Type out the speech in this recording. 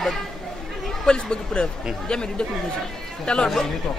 Bëgg police bëgg preuve. Jami du déglu musique te loolu.